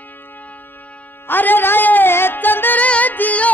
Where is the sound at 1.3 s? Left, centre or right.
Left.